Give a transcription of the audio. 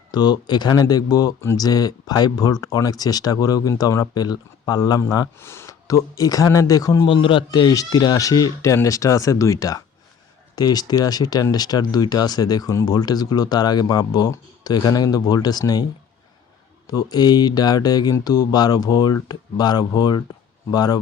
তো এখানে দেখব যে 5 ভোল্ট অনেক চেষ্টা করেও কিন্তু আমরা পারলাম না। তো এখানে দেখুন বন্ধুরা, 2383 ট্রানজিস্টার আছে দুইটা, 2383 ট্রানজিস্টার দুইটা আছে। দেখুন ভোল্টেজগুলো তার আগে মাপবো। তো এখানে কিন্তু ভোল্টেজ নেই। তো এই ডায়োডে কিন্তু 12 volt, 12 volt, 12।